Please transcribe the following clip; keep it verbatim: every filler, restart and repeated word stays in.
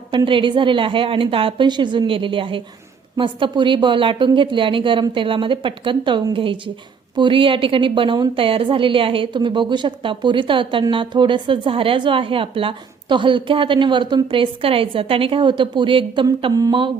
पण रेडी झालेला आहे आणि डाळ पण शिजून गेलेली आहे. मस्त पुरी ब लाटून घेतली आणि गरम तेलामध्ये पटकन तळून घ्यायची. पुरी या ठिकाणी बनवून तयार झालेली आहे. तुम्ही बघू शकता, पुरी तळताना थोडंसं झाऱ्या जो आहे आपला तो हलक्या हाताने वरतून प्रेस करायचा. त्याने काय होतं, पुरी एकदम टम्म.